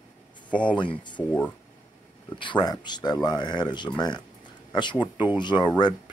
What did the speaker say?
falling for the traps that lie ahead as a man. That's what those red